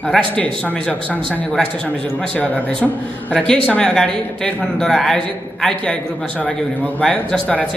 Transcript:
राष्ट्रिय संयोजक सँगसँगैको राष्ट्रिय संयोजक रूपमा सेवा गर्दैछु र केही समय अगाडि टेलिफोनद्वारा आयोजित आइकेआई ग्रुपमा सहभागी हुने मौका पायो, जसद्वारा चाहिँ।